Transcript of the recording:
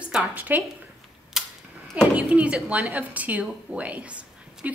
Scotch tape, and you can use it one of two ways. You